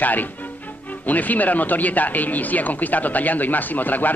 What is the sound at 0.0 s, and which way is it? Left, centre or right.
Speech, left.